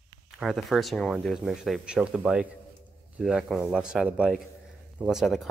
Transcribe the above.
Alright, the first thing I want to do is make sure they've choked the bike. Do that on the left side of the bike, the left side of the car.